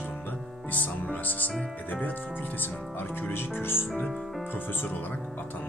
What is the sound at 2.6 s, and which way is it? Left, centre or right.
Speech, left.